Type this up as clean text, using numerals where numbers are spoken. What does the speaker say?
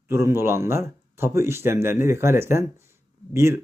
Durumda olanlar tapu işlemlerini vekaleten bir